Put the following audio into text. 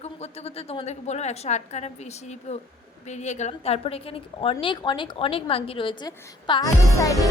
এরকম করতে করতে তোমাদেরকে বললাম 108খানা সিঁড়ি পেরিয়ে গেলাম। তারপর এখানে অনেক অনেক অনেক মাঙ্কি রয়েছে পাহাড়ের সাইডে।